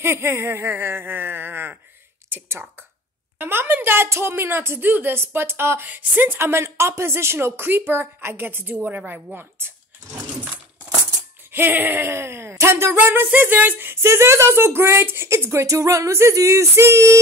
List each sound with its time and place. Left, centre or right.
0.0 s speech: right
11.5 s speech: right